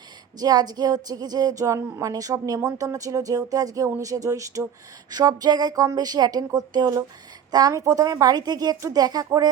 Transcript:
যে আজকে হচ্ছে কি যে মানে সব নেমন্তন্ন ছিল, যেহেতু আজকে 19শে জ্যৈষ্ঠ, সব জায়গায় কম বেশি অ্যাটেন্ড করতে হলো। তা আমি প্রথমে বাড়িতে গিয়ে একটু দেখা করে।